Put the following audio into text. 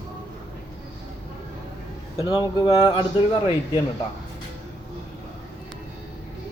പിന്നെ നമുക്ക് അടുത്തൊരു വെറൈറ്റിയാണ് കേട്ടോ.